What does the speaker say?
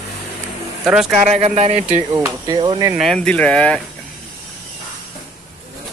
Terus karek kenteni DO. DO ne nendi, rek?